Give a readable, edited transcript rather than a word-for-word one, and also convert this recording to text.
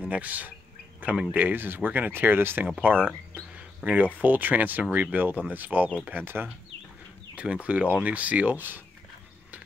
The next coming days is we're going to tear this thing apart. We're going to do a full transom rebuild on this Volvo Penta to include all new seals.